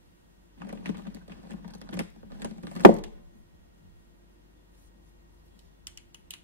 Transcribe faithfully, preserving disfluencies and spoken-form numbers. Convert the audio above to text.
(no speech)